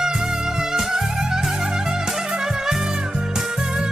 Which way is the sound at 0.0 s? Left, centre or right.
Centre.